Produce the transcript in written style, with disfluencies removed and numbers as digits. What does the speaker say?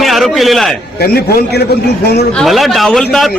आरोप केलेला आहे. त्यांनी फोन केले, पण तुम्ही फोनवर मला डावलतात.